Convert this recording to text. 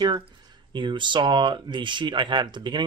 Here, you saw the sheet I had at the beginning.